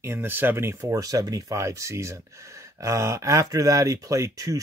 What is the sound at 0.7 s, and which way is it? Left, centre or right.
Speech, right.